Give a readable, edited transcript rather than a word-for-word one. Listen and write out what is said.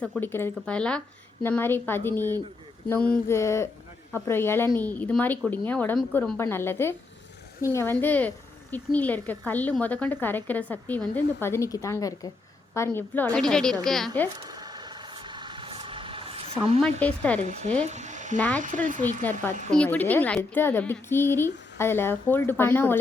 குடிக்கிறதுக்கு பதிலாக இந்த மாதிரி பதினி, நொங்கு, அப்புறம் இளநீ இது மாதிரி குடிங்க. உடம்புக்கு ரொம்ப நல்லது. நீங்கள் வந்து கிட்னியில் இருக்க கல் முதற்கொண்டு கரைக்கிற சக்தி வந்து இந்த பதினிக்கு தாங்க இருக்குது. பாருங்கள் எவ்வளோ அழகாக இருக்குது அப்படின்ட்டு. செம்ம டேஸ்ட்டாக இருந்துச்சு. நேச்சுரல் ஸ்வீட்னர் பார்த்துக்கோங்க. எடுத்து அதை அப்படி கீறி அதில் ஃபோல்டு பண்ணி.